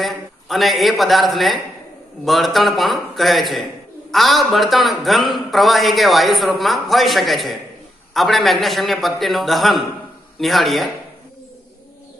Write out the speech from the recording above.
અને એ પદાર્થને બળતણ પણ કહે છે. આ બળતણ ઘન, પ્રવાહી કે વાયુ સ્વરૂપમાં હોઈ શકે છે. આપણે મેગ્નેશિયમની પત્તીનું દહન નિહાળીએ.